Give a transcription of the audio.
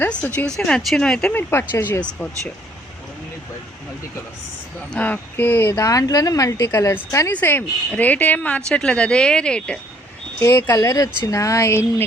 So చూసి నచ్చినవి అయితే మీరు పర్చేజ్ చేసుకోవచ్చు. Only multi colours. Okay, దాంట్లోనే మల్టీ కలర్స్, కానీ సేమ్ రేట్ ఏం మార్చట్లేదు, అదే రేట్. ఏ కలర్ వచ్చినా, ఎన్ని.